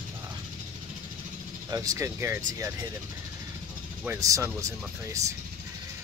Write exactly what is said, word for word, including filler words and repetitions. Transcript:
Uh, I just couldn't guarantee I'd hit him the way the sun was in my face.